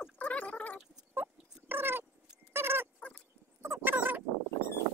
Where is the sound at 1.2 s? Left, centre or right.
Right.